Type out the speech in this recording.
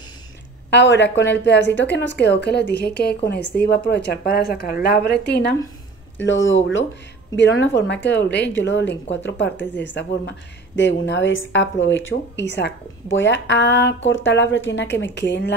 Ahora, con el pedacito que nos quedó, que les dije que con este iba a aprovechar para sacar la fretina, lo doblo. ¿Vieron la forma que doblé? Yo lo doblé en cuatro partes de esta forma. De una vez aprovecho y saco. Voy a cortar la fretina que me quede en la